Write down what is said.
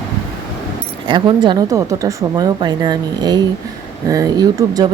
এখন জানো তো অতটা সময়ও পাই না আমি এই ইউটিউব।